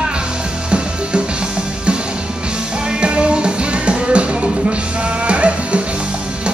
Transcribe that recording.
A yellow flavor of the night.